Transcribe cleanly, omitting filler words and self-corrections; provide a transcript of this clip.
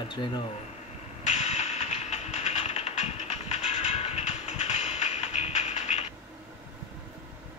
Adrenal.